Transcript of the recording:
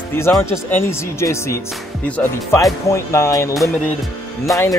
These aren't just any ZJ seats. These are the 5.9 limited Niner.